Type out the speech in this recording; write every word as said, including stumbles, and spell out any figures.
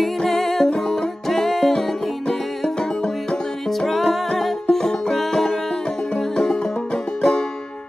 He never worked and he never will. And it's right, right, right, right.